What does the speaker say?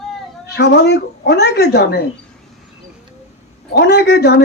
স্বাভাবিক, অনেকে জানে, অনেকে জানে।